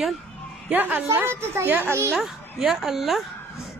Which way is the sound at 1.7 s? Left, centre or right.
Right.